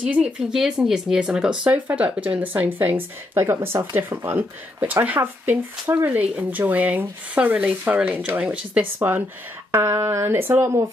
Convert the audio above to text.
Using it for years and years and years, and I got so fed up with doing the same things that I got myself a different one, which I have been thoroughly enjoying, thoroughly, thoroughly enjoying, which is this one. And it's a lot more